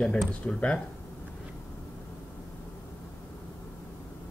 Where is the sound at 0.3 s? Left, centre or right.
Centre.